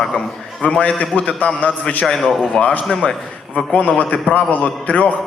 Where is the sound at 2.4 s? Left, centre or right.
Left.